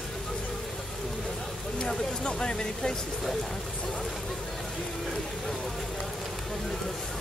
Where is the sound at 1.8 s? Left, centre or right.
Centre.